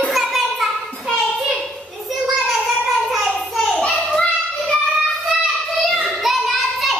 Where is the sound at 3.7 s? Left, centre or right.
Centre.